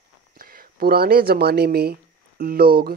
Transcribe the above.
पुराने ज़माने में लोग।